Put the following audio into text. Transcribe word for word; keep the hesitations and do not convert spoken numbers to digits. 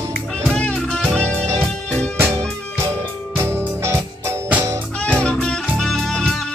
(no speech)